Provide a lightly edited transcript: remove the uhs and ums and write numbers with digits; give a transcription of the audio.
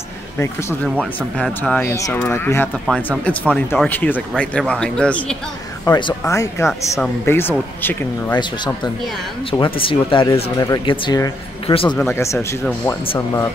Man, Crystal's been wanting some pad thai, and so we're like, we have to find some. It's funny, the arcade is like right there behind us. All right, so I got some basil chicken rice or something. Yeah. So we'll have to see what that is whenever it gets here. Crystal's been, like I said, she's been wanting some.